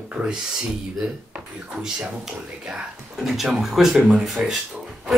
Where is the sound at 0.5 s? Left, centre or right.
Centre.